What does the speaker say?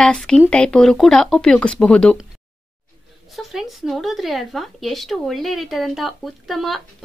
Skin type ಅವರು ಕೂಡ ಉಪಯೋಗಿಸಬಹುದು. ಸೊ ಫ್ರೆಂಡ್ಸ್, ನೋಡಿದ್ರೆ ಅಲ್ವಾ ಎಷ್ಟು ಒಳ್ಳೆ ರೀತಿಯಾದಂತಹ ಉತ್ತಮ.